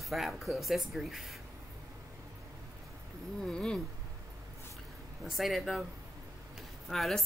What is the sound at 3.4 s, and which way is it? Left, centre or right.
Speech, centre.